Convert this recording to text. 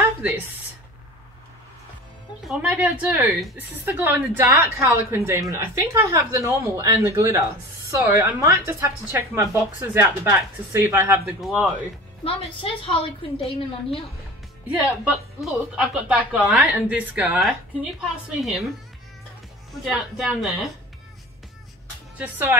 Have this. Or maybe I do. This is the glow-in-the-dark Harlequin Demon. I think I have the normal and the glitter. So I might just have to check my boxes out the back to see if I have the glow. Mum, it says Harlequin Demon on here. Yeah, but look, I've got that guy and this guy. Can you pass me him? Down there. Just so